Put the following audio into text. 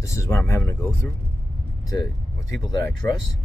This is what I'm having to go through with people that I trust.